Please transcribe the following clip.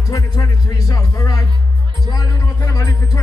2023 is out, alright? So I don't know what tell them I live for.